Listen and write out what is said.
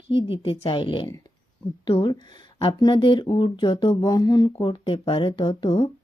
কি দিতে চাইলেন? উত্তর, আপনাদের উট যত বহন করতে পারে তত।